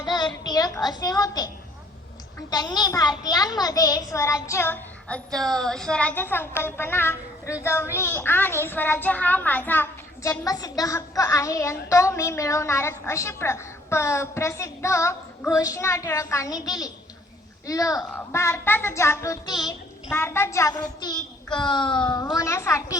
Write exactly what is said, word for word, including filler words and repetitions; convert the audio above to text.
टिळक असे होते. त्यांनी भारतीयांमध्ये स्वराज्य अ, स्वराज्य संकल्पना रुजवली आणि स्वराज्य हा माझा जन्मसिद्ध हक्क आहे आणि तो मी मिळवणारच अशी प्र प प्रसिद्ध घोषणा टिळकांनी दिली. ल भारतात जागृती भारतात जागृती क होण्यासाठी.